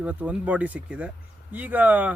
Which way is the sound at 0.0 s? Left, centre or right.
Centre.